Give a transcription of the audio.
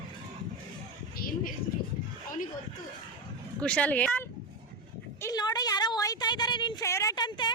ಏನು ಹೆಸರು ಅವನಿಗೆ ಗೊತ್ತು. ಕುಶಲ್ಗೆ. ಇಲ್ಲಿ ನೋಡು, ಯಾರೋ ಹೋಯ್ತಾ ಇದಾರೆ, ನಿನ್ ಫೇವ್ರೇಟ್ ಅಂತೆ.